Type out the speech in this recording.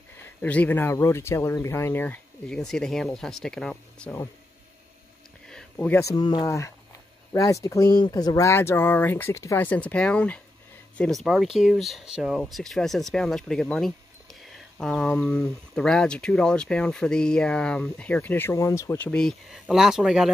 There's even a rototiller in behind there. As you can see, the handle's sticking up. So, but we got some rads to clean, because the rads are, I think, 65 cents a pound. Same as the barbecues. So 65 cents a pound, that's pretty good money. The rads are $2 a pound for the air conditioner ones, which will be the last one I got.